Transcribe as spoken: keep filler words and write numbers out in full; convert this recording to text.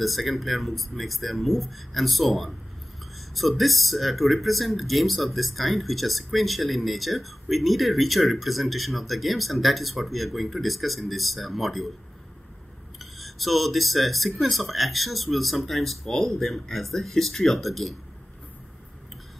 The second player moves, makes their move, and so on. So this, uh, to represent games of this kind, which are sequential in nature, we need a richer representation of the games, and that is what we are going to discuss in this uh, module. So this uh, sequence of actions, we will sometimes call them as the history of the game.